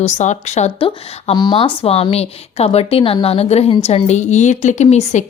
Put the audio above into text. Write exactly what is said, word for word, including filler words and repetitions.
సాక్షాత్తు అమ్మా స్వామి. కాబట్టి నన్ను అనుగ్రహించండి. వీటికి మీ శక్తి.